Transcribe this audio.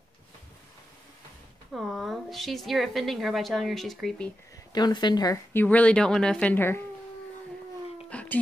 Aw, you're offending her by telling her she's creepy. Don't offend her. You really don't want to offend her. Do